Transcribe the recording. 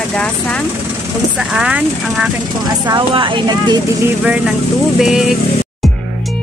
Gasang, kung saan ang aking pong asawa ay nagde-deliver ng tubig.